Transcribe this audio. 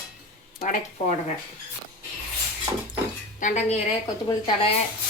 வடைக்கு போடுறேன். தண்டங்கீரை, கொத்தமல்லி தழை.